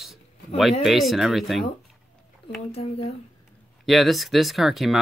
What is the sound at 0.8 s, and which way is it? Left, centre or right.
Speech, centre.